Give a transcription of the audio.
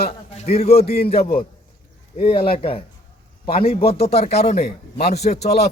দীর্ঘদিন যাবৎ এই এলাকায় পানিবদ্ধতার কারণে মানুষের চলা।